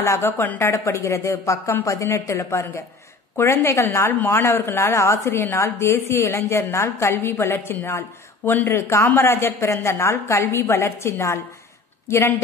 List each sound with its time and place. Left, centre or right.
0.0 s a woman's voice: left
4.1 s a woman's voice: left